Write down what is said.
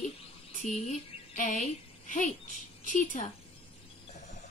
T A H, cheetah.